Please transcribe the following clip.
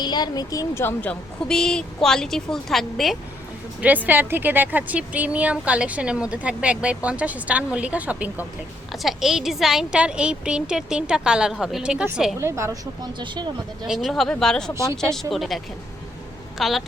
Taylor making জমজম, খুবই কোয়ালিটিফুল থাকবে। Dress fair থেকে দেখাচ্ছি, প্রিমিয়াম কালেকশনের মধ্যে থাকবে, 1/50, eastern Mallika shopping complex. আচ্ছা, এই ডিজাইনটার এই প্রিন্টের তিনটা কালার হবে, ঠিক আছে? 1250-এর আমাদের। এগুলো হবে 1250 করে। দেখেন কালারটা।